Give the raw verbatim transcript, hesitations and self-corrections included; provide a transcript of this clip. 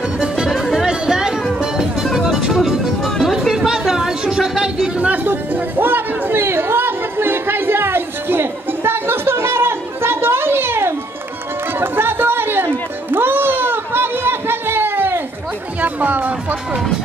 Давай, дай. Ну, теперь подальше уж отойдите. У нас тут опытные, опытные хозяюшки. Так, ну что, народ, задорим? Задорим! Ну, поехали! Можно я пофоткаю?